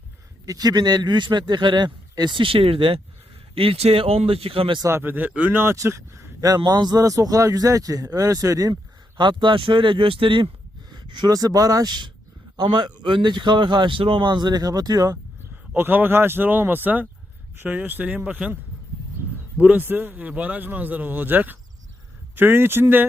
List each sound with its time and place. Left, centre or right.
0.4 s speech: right
4.9 s a man's voice: right
5.7 s speech: right
6.6 s speech: right
7.0 s speech: right
8.7 s speech: right
10.9 s speech: right
15.7 s a man's voice: right
19.5 s a man's voice: right